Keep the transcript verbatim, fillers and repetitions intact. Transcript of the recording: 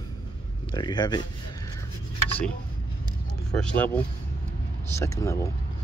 There you have it. See, first level, second level.